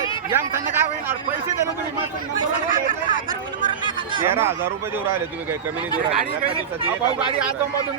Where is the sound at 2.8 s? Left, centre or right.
Right.